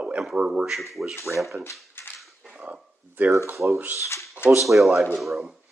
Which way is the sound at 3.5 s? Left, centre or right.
Right.